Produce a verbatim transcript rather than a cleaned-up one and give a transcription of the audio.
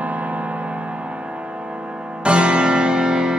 (no speech)